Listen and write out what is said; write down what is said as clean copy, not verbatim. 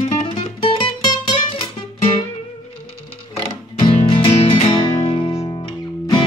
(no speech)